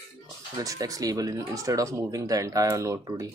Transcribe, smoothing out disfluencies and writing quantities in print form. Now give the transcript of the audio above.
Rich text label instead of moving the entire node to the.